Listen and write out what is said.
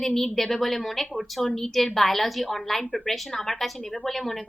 NEET দেবে বলে মনে করছো, নিটের biology online preparation আমার কাছে নেবে বলে মনে